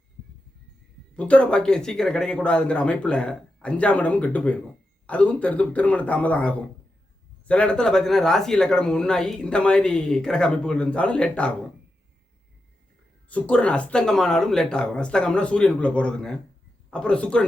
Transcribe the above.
புத்திர பாக்கியம் சீக்கிரம் கிடைக்கக்கூடாதுங்கிற அமைப்பில் 5ஆம் இடமும் கெட்டு போயிருக்கும். அதுவும் திருமண தாமதம் ஆகும். சில இடத்துல பார்த்தீங்கன்னா ராசி இலக்கணம் ஒன்றாகி இந்த மாதிரி கிரக அமைப்புகள் இருந்தாலும் லேட் ஆகும். சுக்கிரன் அஸ்தங்கமானாலும் லேட் ஆகும். அஸ்தங்கம்னா சூரியனுக்குள்ளே போகிறதுங்க. அப்புறம் சுக்கிரன்.